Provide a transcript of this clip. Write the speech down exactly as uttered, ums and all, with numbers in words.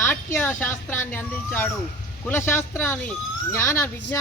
నాట్య శాస్త్రాన్ని అందించాడు. కులశాస్త్రాన్ని, జ్ఞాన విజ్ఞాన.